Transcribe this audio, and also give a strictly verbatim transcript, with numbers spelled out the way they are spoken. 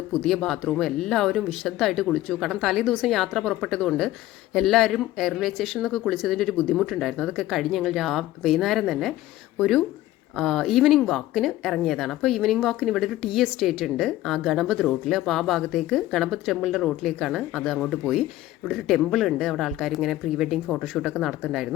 പുതിയ ബാത്റൂം, എല്ലാവരും വിശദമായിട്ട് കുളിച്ചു. കാരണം തലേ ദിവസം യാത്ര പുറപ്പെട്ടതുകൊണ്ട് എല്ലാവരും റെയിൽവേ സ്റ്റേഷനിൽ നിന്നൊക്കെ കുളിച്ചതിന്റെ ഒരു ബുദ്ധിമുട്ടുണ്ടായിരുന്നു. അതൊക്കെ കഴിഞ്ഞ് ഞങ്ങൾ രാ വൈകുന്നേരം തന്നെ ഒരു ഈവനിങ് വാക്കിന് ഇറങ്ങിയതാണ്. അപ്പോൾ ഈവനിങ് വാക്കിന് ഇവിടെ ഒരു ടീ എസ്റ്റേറ്റ് ഉണ്ട് ആ ഗണപത് റോട്ടിൽ. അപ്പോൾ ആ ഭാഗത്തേക്ക് ഗണപത് ടെമ്പിളിന്റെ റോട്ടിലേക്കാണ് അത് അങ്ങോട്ട് പോയി. ഇവിടെ ഒരു ടെമ്പിൾ ഉണ്ട്. അവിടെ ആൾക്കാർ ഇങ്ങനെ പ്രീ വെഡിങ് ഫോട്ടോഷൂട്ടൊക്കെ നടത്തുന്നുണ്ടായിരുന്നു.